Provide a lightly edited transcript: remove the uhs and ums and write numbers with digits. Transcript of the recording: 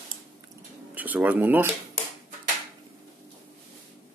Сейчас я возьму нож.